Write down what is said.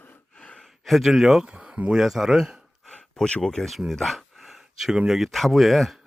해질녘 무예사를 보시고 계십니다. 지금 여기 타부에.